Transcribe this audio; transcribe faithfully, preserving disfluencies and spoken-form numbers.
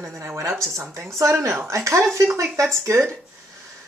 And then I went up to something. So I don't know. I kind of think like that's good.